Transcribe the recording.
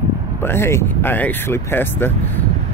But hey, I actually passed the